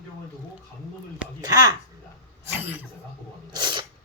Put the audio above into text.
가!